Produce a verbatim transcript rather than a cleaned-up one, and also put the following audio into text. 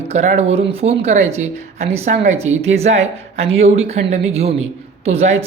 कराडवरून phone करायचे आणि सांगायचे, इथे जाय आणि एवढी खंडणी घेऊन ये. तो जायचा.